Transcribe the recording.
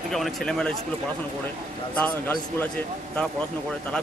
থেকে অনেক ছেলেমেয়েরা স্কুলে পড়াশোনা করে, তা গার্লস স্কুল আছে, তারা পড়াশোনা করে, তারা।